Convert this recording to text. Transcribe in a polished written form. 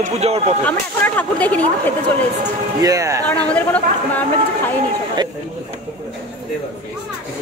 যাওয়ার পথে আমরা এখনো ঠাকুর দেখিনি, কিন্তু খেতে চলে এসেছি, কারণ আমাদের কোনো, আমরা কিছু খাইনি সকালে।